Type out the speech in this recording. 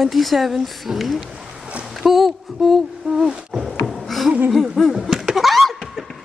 27 feet? Ooh, ooh, ooh.